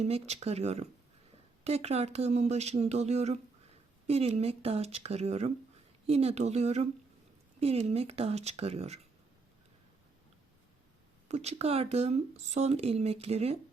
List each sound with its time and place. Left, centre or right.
0.0 s speech: right
11.3 s speech: right